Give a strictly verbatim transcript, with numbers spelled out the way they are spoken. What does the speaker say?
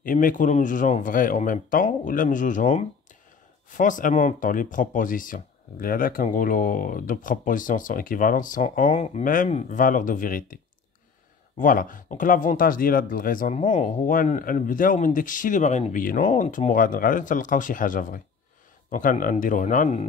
اما يكونوا من جوجهم vraies en même temps ولا من جوجهم fausses en même temps, les propositions. لهذا كنقولوا deux propositions sont équivalentes, sont ont même valeur de vérité. Voilà, donc l'avantage ديال هاد ال raisonnement هو نبداو من داكشي اللي باغي نبينو، نتوما غادي غادي تلقاو شي حاجة vraie. Donc نديرو هنا.